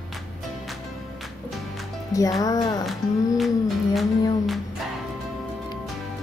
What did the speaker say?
Yeah, yum yum.